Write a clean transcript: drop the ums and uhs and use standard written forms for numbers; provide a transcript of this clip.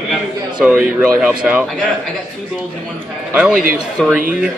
So he really helps out. I only do 3.